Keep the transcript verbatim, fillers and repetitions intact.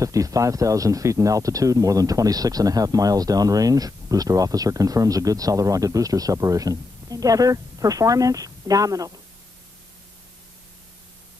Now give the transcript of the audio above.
fifty-five thousand feet in altitude, more than twenty-six and a half miles downrange. Booster officer confirms a good solid rocket booster separation. Endeavour, performance nominal.